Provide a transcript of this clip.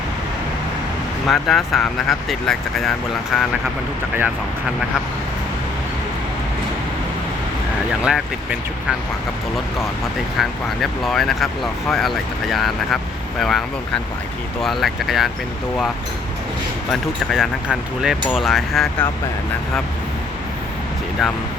มาสด้า3นะครับ ติด rack จักรยานบนหลังคานะครับบรรทุกจักรยาน 2 คันนะครับ อย่างแรกติดเป็นชุดคานขวางกับตัวรถก่อน พอติดคานขวางเรียบร้อยนะครับ เราค่อยเอา rack จักรยานนะครับ ไปวางบนคานขวางอีกทีตัว rack จักรยานเป็นตัว บรรทุกจักรยานทั้งคันทูเล่โปรไลน์598 นะครับ สีดำ